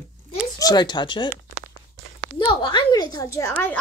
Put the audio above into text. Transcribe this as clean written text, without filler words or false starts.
Should I touch it? No, I'm gonna touch it.